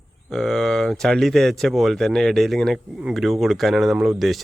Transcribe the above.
ചളി തേച്ച പോലെ തന്നെ ഇടയിൽ ഇങ്ങനെ ഗ്രൂ കൊടുക്കാനാണ് നമ്മൾ ഉദ്ദേശിച്ചത്.